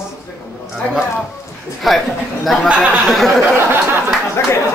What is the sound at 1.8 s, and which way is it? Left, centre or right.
Speech, centre.